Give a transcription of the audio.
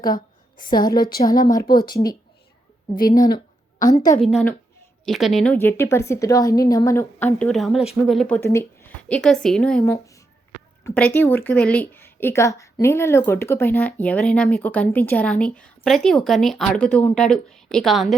సార్లో చాలా మార్పు వచ్చింది. విన్నాను, అంతా విన్నాను. ఇక నేను ఎట్టి పరిస్థితుల్లో ఆయన్ని నమ్మను అంటూ రామలక్ష్మి వెళ్ళిపోతుంది. ఇక సీను ఏమో ప్రతి ఊరికి వెళ్ళి ఇక నీళ్ళల్లో కొట్టుకుపోయినా ఎవరైనా మీకు కనిపించారా అని ప్రతి ఒక్కరిని అడుగుతూ ఉంటాడు. ఇక అందరూ.